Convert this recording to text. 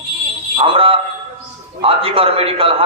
আমরা আরজিকর মেডিকেল।